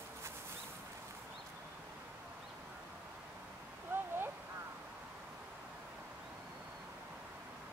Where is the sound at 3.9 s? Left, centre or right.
Right.